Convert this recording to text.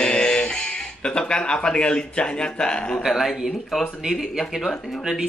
Tetap kan apa dengan lincahnya, Cak? Bukan lagi ini kalau sendiri yakin banget ini udah di.